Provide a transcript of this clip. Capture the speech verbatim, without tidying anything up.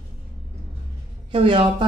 Here we are back.